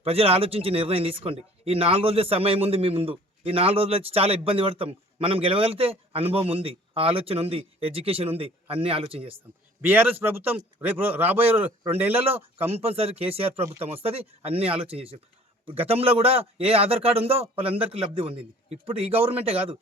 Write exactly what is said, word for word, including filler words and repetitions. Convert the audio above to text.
ప్రజలు ఆలోచించి నిర్ణయం తీసుకోండి. ఈ నాలుగు రోజుల సమయం ఉంది మీ ముందు. ఈ నాలుగు రోజులు వచ్చి చాలా ఇబ్బంది పడతాం. మనం గెలవగలిగితే అనుభవం ఉంది, ఆలోచన ఉంది, ఎడ్యుకేషన్ ఉంది, అన్నీ ఆలోచన చేస్తాం. బీఆర్ఎస్ ప్రభుత్వం రేపు రాబోయే రెండేళ్లలో కంపల్సరీ కేసీఆర్ ప్రభుత్వం వస్తుంది. అన్నీ ఆలోచన చేసాం. గతంలో కూడా ఏ ఆధార్ కార్డు ఉందో వాళ్ళందరికీ లబ్ధి పొందింది. ఇప్పుడు ఈ గవర్నమెంటే కాదు.